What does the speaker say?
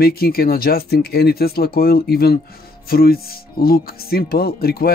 Making and adjusting any Tesla coil, even through its look simple, requires